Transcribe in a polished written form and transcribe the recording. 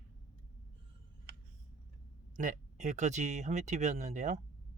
네, 여기까지 한비TV였는데요.